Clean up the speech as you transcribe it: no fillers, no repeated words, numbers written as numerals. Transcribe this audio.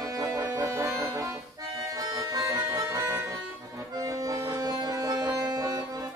(no speech)